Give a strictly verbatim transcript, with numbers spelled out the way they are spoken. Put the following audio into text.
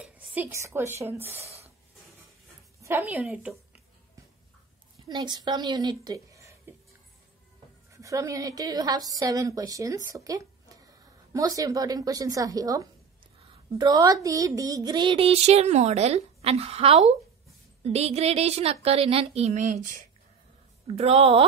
Six questions from unit two. Next, from unit three. From unit three you have seven questions. Okay, most important questions are here. Draw the degradation model and how degradation occur in an image. Draw.